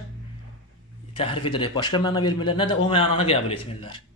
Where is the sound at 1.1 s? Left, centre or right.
Centre.